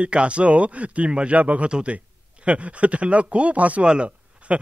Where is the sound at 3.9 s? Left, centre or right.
Right.